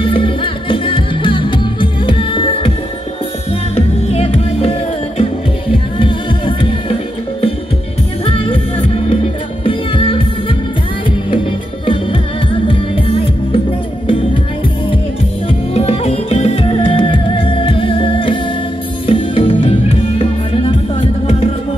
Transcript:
เดินทางกันต่อในจังหวัดระ